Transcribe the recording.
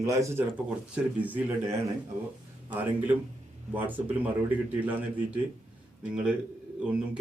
തിങ്കളാഴ്ച ചിലപ്പോൾ കുറച്ചൊരു ബിസിയുള്ള ഡേ ആണ്. അപ്പോൾ ആരെങ്കിലും വാട്സപ്പിൽ മറുപടി കിട്ടിയില്ല എന്ന് കരുതിയിട്ട് നിങ്ങൾ ഒന്നും.